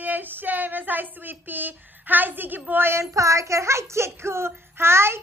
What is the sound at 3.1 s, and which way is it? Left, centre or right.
Child singing, right.